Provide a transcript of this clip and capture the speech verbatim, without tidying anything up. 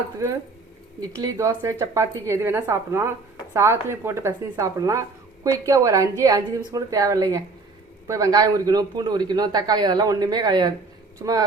சாதத்துக்கு இட்லி, தோசை, சப்பாத்திக்கு எது வேணால் சாப்பிடலாம். சாதத்துலேயும் போட்டு பிசைஞ்சு சாப்பிடலாம். குயிக்காக ஒரு அஞ்சு அஞ்சு நிமிஷம் கூட தேவையில்லைங்க. போய் வெங்காயம் உரிக்கணும், பூண்டு உரிக்கணும், தக்காளி அதெல்லாம் ஒன்றுமே கிடையாது. சும்மா.